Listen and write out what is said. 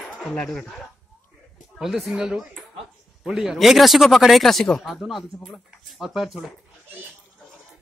Ladder hold the single rope. Hold यार। एक रस्सी को पकड़, एक रस्सी को। हाँ, दोनों हाथों से पकड़ो और पैर छोड़ो।